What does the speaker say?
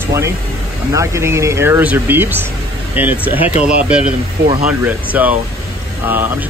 20. I'm not getting any errors or beeps, and it's a heck of a lot better than 400. So I'm just